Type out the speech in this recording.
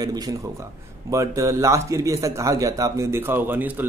Admission होगा। But last year भी ऐसा कहा गया था, आपने देखा होगा न्यूज़। तो।